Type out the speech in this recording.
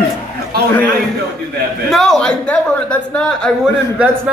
Oh, now you don't do that bit. No, I never, that's not, I wouldn't, that's not.